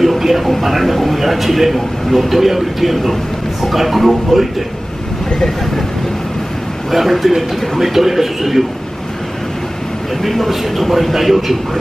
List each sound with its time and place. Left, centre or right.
0.0 s a sound: centre
0.5 s speech: centre
6.9 s speech: centre
10.2 s speech: centre